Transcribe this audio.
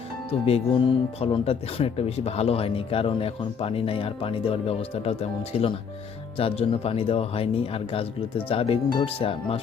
তো বেগুন ফলনটা তেমন একটা বেশি ভালো হয়নি, কারণ এখন পানি নাই আর পানি দেওয়ার ব্যবস্থাটাও তেমন ছিল না, যার জন্য পানি দেওয়া হয়নি। আর গাছগুলোতে যা বেগুন ধরছে।